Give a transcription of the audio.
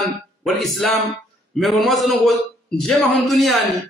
wal Islam, miongoni mwa ze ndrongoo ndjema hunu duniani,